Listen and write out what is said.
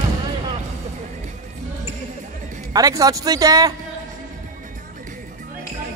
アレックス落ち着いて。